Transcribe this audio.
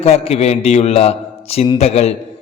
ക്കാർക്ക് വേണ്ടിയുള്ള ചിന്തകൾ.